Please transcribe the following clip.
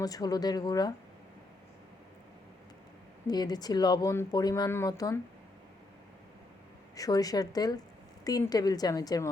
হলুদের গুঁড়া, দিয়ে দিচ্ছি লবণ পরিমাণ মতন, সরিষার তেল 3 টেবিল চামচের মতো।